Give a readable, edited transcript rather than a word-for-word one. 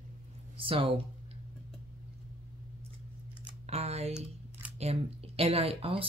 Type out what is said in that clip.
So I am, and I also